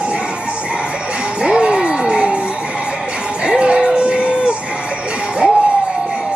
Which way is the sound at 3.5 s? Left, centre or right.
Right.